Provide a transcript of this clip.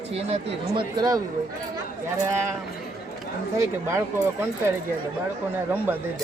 પછી એનાથી રમત કરાવવી હોય ત્યારે આ એમ થાય કે બાળકો હવે કંટાળી ગયા એટલે બાળકોને રમવા દઈ દે.